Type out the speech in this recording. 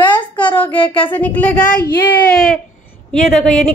Press करोगे कैसे निकलेगा ये देखो, ये।